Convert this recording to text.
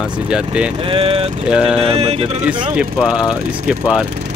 से जाते हैं, मतलब इसके पार।